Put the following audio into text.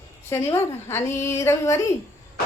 शनिवार आणि रविवारी.